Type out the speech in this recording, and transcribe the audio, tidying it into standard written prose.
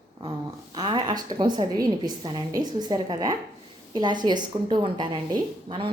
ఆ అష్టకం చదివి వినిపిస్తానండి. చూశారు కదా, ఇలా చేసుకుంటూ ఉంటానండి. మనం.